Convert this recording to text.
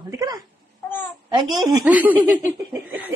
Halika na. Okay.